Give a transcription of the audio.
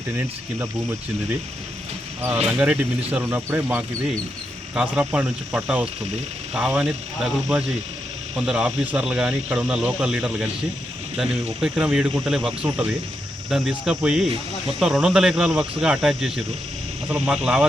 Tenants కింద భూమి వచ్చింది. ఇది రంగారెడ్డి మినిస్టర్ ఉన్నప్పుడే మాకు ఇది కాసరప్ప నుంచి పట్టా వస్తుంది. కావని దగులుబాజీ కొందరు ఆఫీసర్లు కానీ ఇక్కడ ఉన్న లోకల్ లీడర్లు కలిసి దాన్ని 1 ఎకరం 7 గుంటలే వక్స్ ఉంటుంది, దాన్ని తీసుకుపోయి మొత్తం 200 ఎకరాల వక్స్గా అటాచ్ చేసారు. అసలు మాకు.